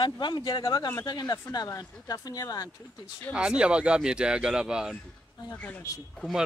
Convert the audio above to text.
Abantu bamujerega, bagamba tagenda funa bantu, tafunye bantu. Ani yabagambye nti ayagala bantu? Ayagala ki? Kumala.